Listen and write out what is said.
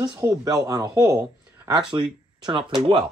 This whole belt on a whole actually turned out pretty well.